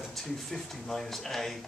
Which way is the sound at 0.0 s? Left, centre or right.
Centre.